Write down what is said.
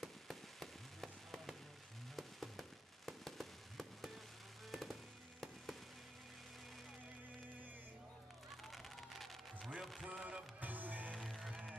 You've been running up to nothing. You listen to me. 'Cause we'll put a boot in your ass.